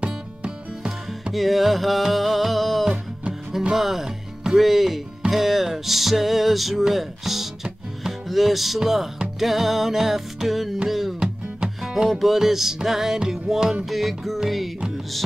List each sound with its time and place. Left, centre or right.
0.0 s music: centre
1.3 s music: centre
3.7 s speech: centre
5.3 s music: centre